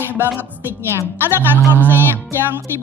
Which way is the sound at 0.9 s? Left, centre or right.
Right.